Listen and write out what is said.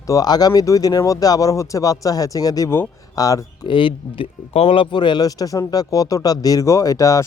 তো আগামী 2 দিনের মধ্যে আবার হচ্ছে বাচ্চা হ্যাচিংয়ে দিব। আর এই কমলাপুর রেলওয়ে স্টেশনটা কতটা দীর্ঘ এটা।